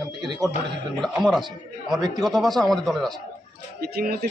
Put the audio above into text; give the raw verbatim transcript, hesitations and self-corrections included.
এখান থেকে রেকর্ড ভোটে জিতবেন বলে আমার আশা, আমার ব্যক্তিগত ভাষা, আমাদের দলের আশা। ইতিমধ্যে।